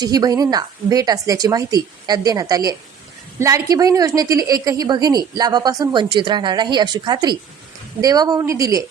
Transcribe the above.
ही बहिणींना भेट असल्याची माहिती यात देण्यात आली आहे. लाडकी बहीण योजनेतील एकही भगिनी लाभापासून वंचित राहणार नाही, अशी खात्री देवाभाऊंनी दिली आहे.